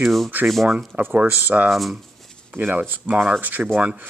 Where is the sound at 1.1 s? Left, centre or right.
Right.